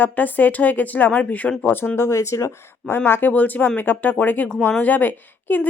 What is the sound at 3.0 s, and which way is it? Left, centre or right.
Speech, left.